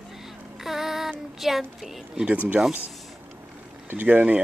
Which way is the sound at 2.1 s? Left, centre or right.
Right.